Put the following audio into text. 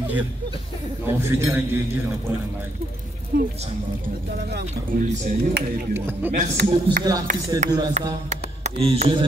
Na ofete na Ngiri-Ngiri na kwana ngai. Merci beaucoup, c'était l'artiste de la star. Et joyeux.